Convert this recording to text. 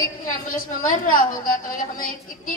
Ambulance में मर रहा होगा तो हमें इतनी।